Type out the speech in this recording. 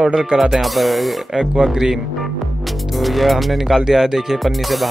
Order करा था यहाँ पर एक्वा ग्रीन, तो यह हमने निकाल दिया है, देखिए पन्नी से बाहर।